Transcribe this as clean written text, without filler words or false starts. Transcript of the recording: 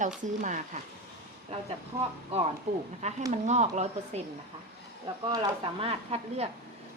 เราซื้อมาค่ะ เราจะเพาะก่อนปลูกนะคะ ให้มันงอก100%นะคะ แล้วก็เราสามารถคัดเลือก